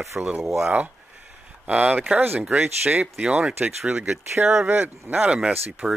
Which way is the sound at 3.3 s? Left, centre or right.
Right.